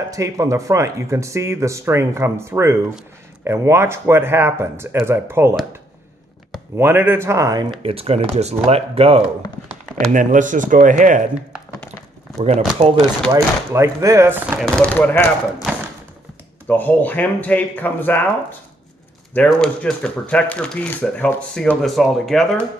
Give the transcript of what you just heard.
Tape on the front, you can see the string come through, and watch what happens as I pull it. One at a time, it's going to just let go. And then let's just go ahead. We're going to pull this right like this, and look what happens. The whole hem tape comes out. There was just a protector piece that helped seal this all together.